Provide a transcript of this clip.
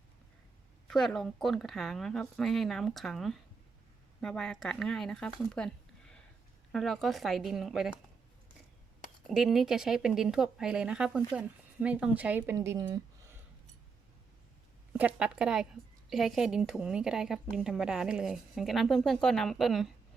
เพื่อรองก้นกระถางนะครับ ไม่ให้น้ำขัง ระบายอากาศง่ายนะครับเพื่อนๆ แล้วเราก็ใส่ดินลงไปเลย ดินนี้จะใช้เป็นดินทั่วไปเลยนะครับเพื่อนๆ ไม่ต้องใช้เป็นดิน แคคตัสก็ได้ครับ ใช้แค่ดินถุงนี้ก็ได้ครับ ดินธรรมดาได้เลย หลังจากนั้นเพื่อนๆก็นำต้น